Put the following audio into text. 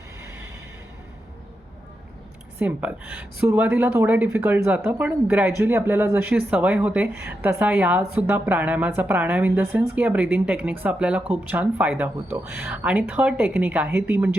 Simple. सुरुवातीला थोडं difficult जातं, पण ग्रॅज्युअली आपल्याला जशी सवय होते तसा यासुद्धा प्राणायामाचा, प्राणायाम in the sense की या ब्रिदिंग टेक्निकचा आपल्याला खूप छान फायदा होतो. आणि थर्ड टेक्निक आहे ती म्हणजे